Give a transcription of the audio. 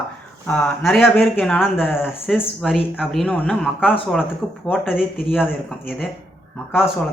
நிறையா பேருக்கு என்னென்னா இந்த செஸ் வரி அப்படின்னு ஒன்று மக்காசோளத்துக்கு போட்டதே தெரியாத இருக்கும். எது? மக்காசோள.